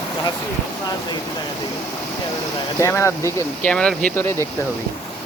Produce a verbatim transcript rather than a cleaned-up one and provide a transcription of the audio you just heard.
ক্যামেরার দিকে, ক্যামেরার ভেতরে দেখতে হবে।